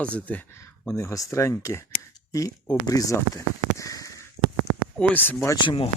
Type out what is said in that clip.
Вони гостренькі, і обрізати. Ось бачимо.